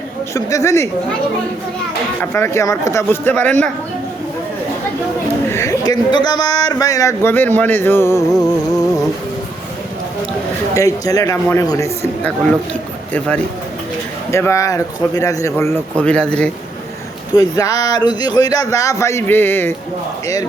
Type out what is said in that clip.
শুনতেছেনি? আপনারা কি আমার কথা বুঝতে পারেন না? কিন্তু আমার ভাইরা গভীর মনোযোগ। এই ছেলেটা মনে মনে চিন্তা করলো কি করতে পারি। এবার কবিরাজ রে বললো, কবিরাজ রে, তুই যা রুজি কইরা যা পাইবে এর।